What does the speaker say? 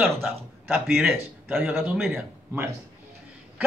Τα έχω. Τα πήρες, τα 2 εκατομμύρια. Μάλιστα.